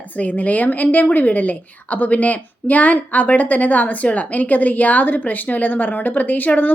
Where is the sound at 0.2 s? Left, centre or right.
Left.